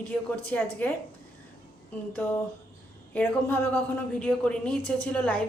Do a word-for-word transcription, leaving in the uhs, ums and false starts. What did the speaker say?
Video করছি আজকে। তো এরকমভাবে কখনো ভিডিও করিনি, ইচ্ছে ছিল লাইভ।